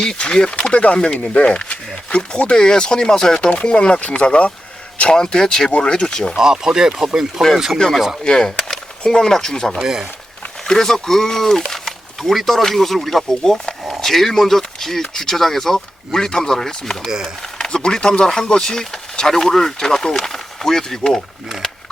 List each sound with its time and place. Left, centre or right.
0.0 s speech: left
0.7 s speech: left
5.1 s speech: centre
6.3 s speech: centre
7.5 s speech: centre
8.2 s speech: left
9.8 s speech: centre
10.7 s speech: centre
12.2 s speech: centre